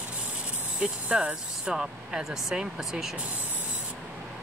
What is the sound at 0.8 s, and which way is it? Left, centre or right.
Speech, centre.